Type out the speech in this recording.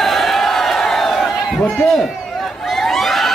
Photo.